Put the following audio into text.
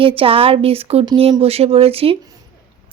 চা আর বিস্কুট নিয়ে বসে পড়েছি।